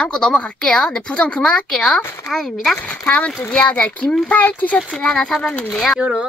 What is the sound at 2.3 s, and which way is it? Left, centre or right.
Speech, centre.